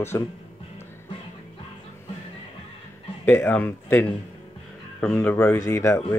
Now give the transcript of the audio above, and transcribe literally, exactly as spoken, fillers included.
Awesome. Bit um thin from the rosy that we.